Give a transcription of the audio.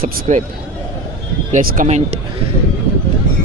Subscribe plus comment.